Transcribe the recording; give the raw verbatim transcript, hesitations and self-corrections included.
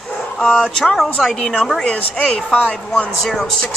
Uh, Charles' I D number is A five one zero six.